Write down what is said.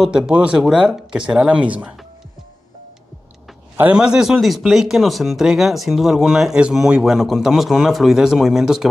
Te puedo asegurar que será la misma. Además de eso, el display que nos entrega sin duda alguna es muy bueno. Contamos con una fluidez de movimientos que